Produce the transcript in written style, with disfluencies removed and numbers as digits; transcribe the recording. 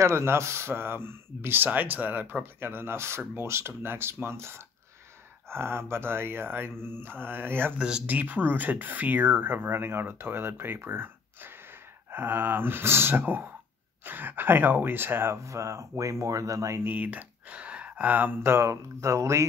Got enough. Besides that, I probably got enough for most of next month. But I have this deep-rooted fear of running out of toilet paper. So I always have way more than I need. The